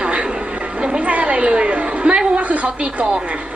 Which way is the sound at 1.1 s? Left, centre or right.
Right.